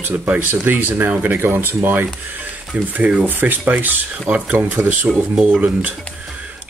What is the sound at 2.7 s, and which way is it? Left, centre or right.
Speech, right.